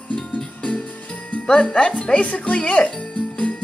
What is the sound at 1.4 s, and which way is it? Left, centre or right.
Speech, left.